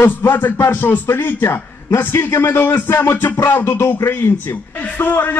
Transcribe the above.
21 століття, наскільки ми донесемо цю правду до українців. Створення.